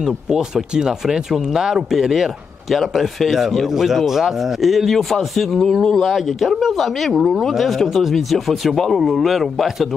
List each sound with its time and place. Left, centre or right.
0.0 s speech: centre
5.8 s speech: centre
6.0 s speech: centre